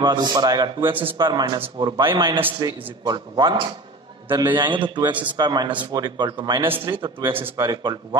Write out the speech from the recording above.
बाद ऊपर आएगा 2x square minus 4 by minus 3 is equal to 1। इधर ले जाएंगे तो 2x square minus 4 equal to minus 3, तो 2x square equal to 1।